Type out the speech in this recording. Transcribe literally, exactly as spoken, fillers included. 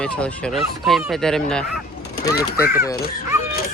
Çalışıyoruz. Kayınpederimle birlikte duruyoruz.